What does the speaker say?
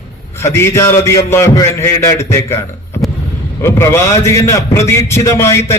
ഖദീജ റളിയല്ലാഹു അൻഹയുടെ അടുത്തേക്കാണ്. അപ്പൊ പ്രവാചകൻ അപ്രതീക്ഷിതമായി.